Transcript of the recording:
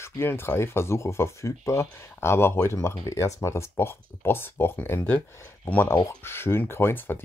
Spielen, 3 Versuche verfügbar, aber heute machen wir erstmal das Boss-Wochenende, wo man auch schön Coins verdient.